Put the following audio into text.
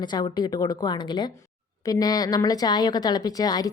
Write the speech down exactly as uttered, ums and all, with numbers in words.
ചവിട്ടിയിട്ട് കൊടുക്കുവാണെങ്കിൽ. പിന്നെ നമ്മൾ ചായയൊക്കെ തിളപ്പിച്ച് അരി.